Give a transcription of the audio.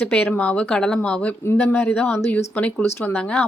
பயிறு மாவு, கடலை மாவு இந்த மாதிரி தான் வந்து யூஸ் பண்ணி குளிச்சுட்டு வந்தாங்க.